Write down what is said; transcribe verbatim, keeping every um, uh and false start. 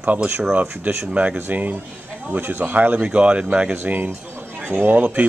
Publisher of Tradition Magazine, which is a highly regarded magazine for all the people.